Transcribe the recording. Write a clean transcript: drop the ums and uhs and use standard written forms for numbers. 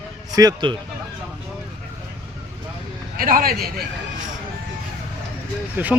76। এটা হরাই দে।